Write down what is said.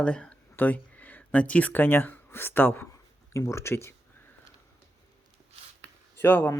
Той натискання встав і мурчить. Все, вам.